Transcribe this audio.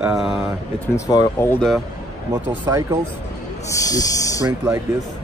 It means for all the motorcycles. It's print like this.